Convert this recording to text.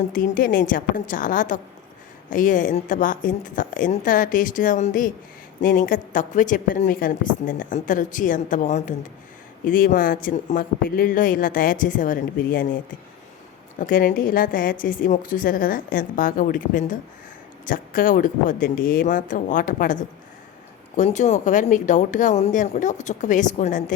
తింటే నేను చెప్పడం చాలా తక్కువ, అయ్యో ఎంత టేస్ట్గా ఉంది, నేను ఇంకా తక్కువే చెప్పానని మీకు అనిపిస్తుందండి. అంత రుచి అంత బాగుంటుంది. ఇది మాకు పెళ్ళిళ్ళలో ఇలా తయారు చేసేవారండి బిర్యానీ అయితే. ఓకేనండి, ఇలా తయారు చేసి ఈ ముక్క చూసారు కదా ఎంత బాగా ఉడికిపోయిందో, చక్కగా ఉడికిపోద్దండి, ఏమాత్రం వాటర్ పడదు. కొంచెం ఒకవేళ మీకు డౌట్గా ఉంది అనుకుంటే ఒక చుక్క వేసుకోండి అంతే.